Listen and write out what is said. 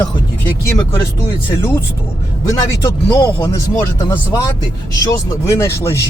Винаходів, якими користується людство, ви навіть одного не зможете назвати, що винайшла жінка.